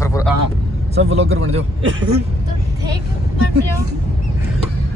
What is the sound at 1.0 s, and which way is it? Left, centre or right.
Speech, right.